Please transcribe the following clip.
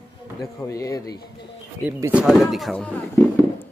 देखो ये रही, ये बिछा के दिखाऊं।